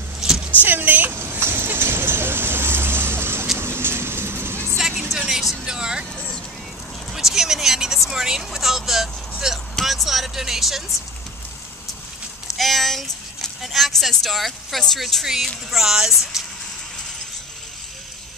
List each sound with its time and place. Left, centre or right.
0.2 s vehicle: centre
0.6 s speech: right
1.4 s vehicle: right
4.7 s music: centre
5.3 s vehicle: centre
5.7 s vehicle: centre
9.8 s a sound: centre
12.4 s a sound: centre
15.0 s speech: centre
15.2 s speech: centre